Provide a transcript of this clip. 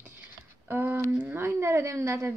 Noi ne vedem data.